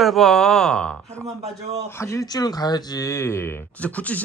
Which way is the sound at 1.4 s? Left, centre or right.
Centre.